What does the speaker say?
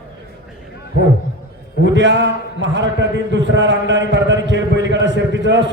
हो, उद्या महाराष्ट्रातील दुसरा रांगडा आणि मर्दानी खेळ बैलगाडा शर्यतीचा.